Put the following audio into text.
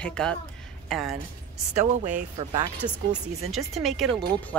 Pick up and stow away for back to school season, just to make it a little pleasant.